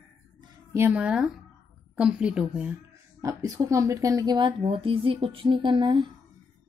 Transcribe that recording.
ये हमारा कंप्लीट हो गया। अब इसको कंप्लीट करने के बाद बहुत इजी, कुछ नहीं करना है।